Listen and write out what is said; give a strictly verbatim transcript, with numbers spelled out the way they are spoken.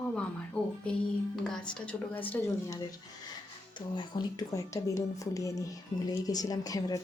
আমার। ও এই গাছটা, ছোটো গাছটা জুনিয়রের। তো এখন একটু কয়েকটা বেলুন ফুলিয়ে নিই, ভুলেই গেছিলাম ক্যামেরা।